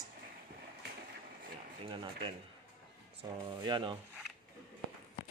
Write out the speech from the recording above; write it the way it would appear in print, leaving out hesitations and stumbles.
Yan, tingnan natin. So, yan oh.